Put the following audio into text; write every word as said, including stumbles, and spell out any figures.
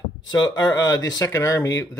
So our, uh, the Second Army.